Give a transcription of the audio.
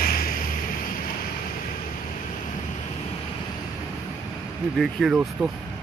ये देखिए दोस्तों।